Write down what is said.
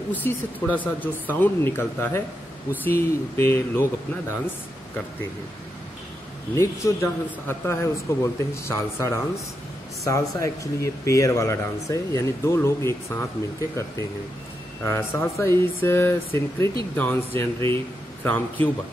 उसी से थोड़ा सा जो साउंड निकलता है उसी पे लोग अपना डांस करते हैं। नेक्स्ट जो डांस आता है उसको बोलते हैं salsa dance. Salsa actually ये पेयर वाला डांस है, यानी दो लोग एक साथ मिलके करते हैं। Salsa is syncretic dance genre from Cuba.